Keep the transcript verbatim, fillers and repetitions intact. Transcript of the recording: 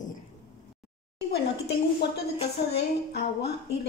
Y bueno, aquí tengo un cuarto de taza de agua y le